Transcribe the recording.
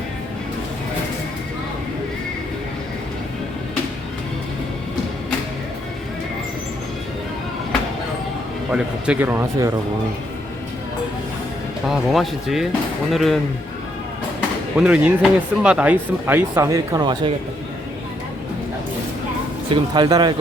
빨리 국제 결혼하세요, 여러분. 아, 뭐 마시지? 오늘은 인생의 쓴맛 아이스 아메리카노 마셔야겠다. 지금 달달할.